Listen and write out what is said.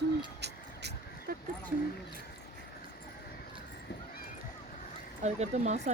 அதுக்கடுத்து மாசா.